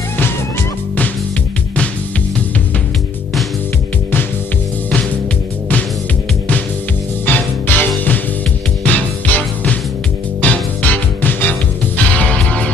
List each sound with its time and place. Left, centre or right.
7.2 s music: left